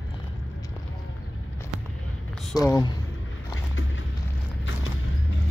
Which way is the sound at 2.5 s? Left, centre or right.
Centre.